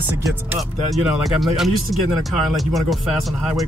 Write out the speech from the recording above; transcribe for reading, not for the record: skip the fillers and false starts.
It gets up. That, you know, like I'm used to getting in a car and like you want to go fast on the highway.